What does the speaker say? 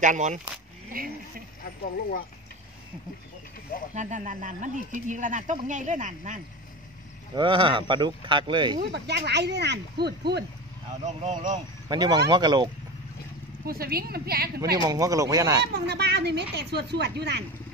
จานหมอน อัดกล่องลงวะ นั่นนั่นนั่นนั่น มันดีดขึ้นอีกแล้วนั่น ตัวบักใหญ่เลยนั่น นั่น เออ ปลาดุกคักเลย อุ้ย บักอย่างหลายเลยนั่น พูด พูด เอาลง ลง ลง มันอยู่หม่องหัวกะโหลก ผู้สวิงมันพี่อาขึ้นไป มันอยู่หม่องหัวกะโหลกพญานาค เอ๊ะ หม่องหน้าบ้านนี่แม่แตกสวดสวดอยู่นั่น